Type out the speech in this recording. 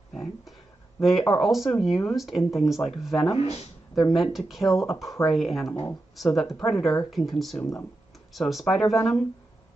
Okay? They are also used in things like venom. They're meant to kill a prey animal so that the predator can consume them. So spider venom,